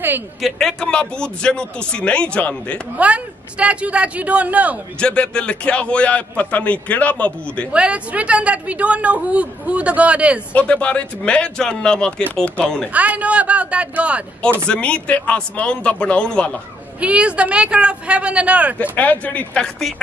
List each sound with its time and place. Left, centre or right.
0.4 s a man's voice: centre
3.0 s a woman's voice: centre
5.0 s a man's voice: centre
7.7 s a woman's voice: centre
10.5 s a man's voice: centre
12.9 s a woman's voice: centre
14.7 s a man's voice: centre
17.0 s a woman's voice: centre
18.8 s a man's voice: centre